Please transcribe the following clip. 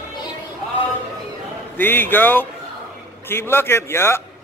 There you go. Keep looking. Yup.